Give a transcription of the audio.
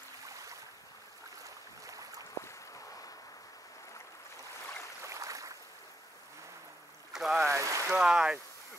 Кайф, кайф.